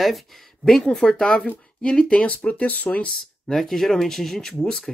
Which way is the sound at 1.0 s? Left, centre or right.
Left.